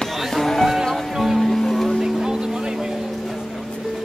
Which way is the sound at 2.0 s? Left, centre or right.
Centre.